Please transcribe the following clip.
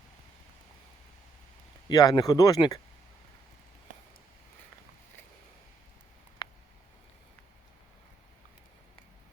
Я не художник.